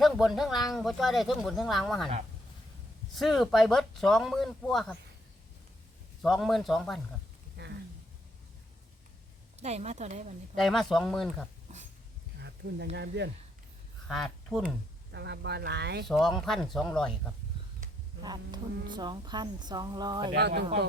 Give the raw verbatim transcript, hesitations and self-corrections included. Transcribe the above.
ทั้งบนทั้งล่างพ่อจ้อยได้ทั้งบนทั้งล่างว่าหัน ครับ ซื้อไปเบิดสองหมื่นกว่าครับสองหมื่นสองพันครับ ค่ะ ได้มาเท่าไดบัดนี้ ได้มาสองหมื่นครับ ขาดทุนยังงานเบี้ยน ขาดทุน แต่ว่าบ่หลาย สองพันสองร้อยครับ ขาดทุนสองพันสองร้อย แสดงว่าความ